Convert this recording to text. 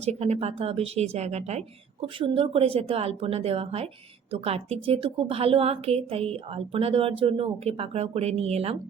যেখানে পাতা হবে সেই জায়গাটায় খুব সুন্দর করে যাতে আলপনা দেওয়া হয়। তো কার্তিক যেহেতু খুব ভালো আঁকে, তাই আলপনা দেওয়ার জন্য ওকে পাকড়াও করে নিয়ে এলাম।